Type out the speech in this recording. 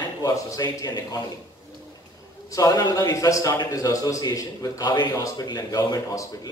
To our society and economy. So அதனால தான் we first started this association with Kauvery Hospital and Government Hospital.